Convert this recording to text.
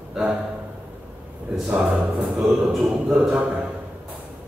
Đây, để sờ được phần cơ đầu trũng rất là chắc này.